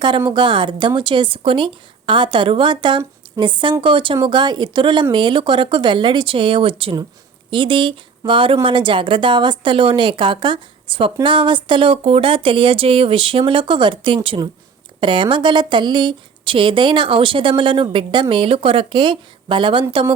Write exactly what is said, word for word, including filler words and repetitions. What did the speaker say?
కరముగా అర్థము చేసుకుని ఆ తరువాత నిస్సంకోచముగా ఇతరుల మేలు కొరకు వెల్లడి చేయవచ్చును. ఇది వారు మన జాగ్రత్తావస్థలోనే కాక స్వప్నావస్థలో కూడా తెలియజేయు విషయములకు వర్తించును. ప్రేమగల తల్లి చేదైన ఔషధములను బిడ్డ మేలు కొరకే బలవంతము.